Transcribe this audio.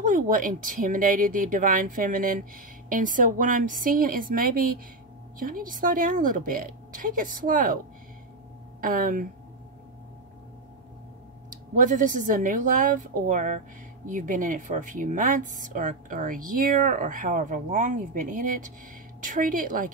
What intimidated the Divine Feminine. And so what I'm seeing is maybe y'all need to slow down a little bit. Take it slow. Whether this is a new love or you've been in it for a few months or a year or however long you've been in it, treat it like